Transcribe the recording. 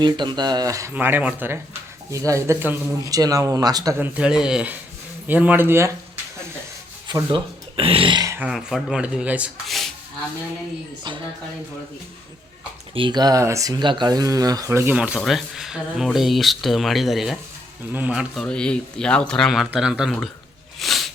Sweet ಅಂತ ಮಾಡೇ ಮಾಡ್ತಾರೆ. ಈಗ ಇದಕ್ಕಂತ ಮುಂಚೆ ನಾವು ನಾಷ್ಟಕ್ಕಂಥೇಳಿ ಏನು ಮಾಡಿದ್ವಿ? ಫಡ್ಡು. ಹಾಂ, ಫಡ್ ಮಾಡಿದ್ವಿ ಗೈಸ್. ಆಮೇಲೆ ಈಗ ಶೇಂಗಾ ಕಾಳಿನ ಹೋಳ್ಗೆ. ಈಗ ಶೇಂಗಾ ಕಾಳಿನ ಹೋಳ್ಗೆ ಮಾಡ್ತಾವ್ರೆ ನೋಡಿ. ಇಷ್ಟು ಮಾಡಿದ್ದಾರೆ, ಈಗ ಇನ್ನೂ ಮಾಡ್ತಾವ್ರೆ. ಯಾವ ಥರ ಮಾಡ್ತಾರೆ ಅಂತ ನೋಡಿ.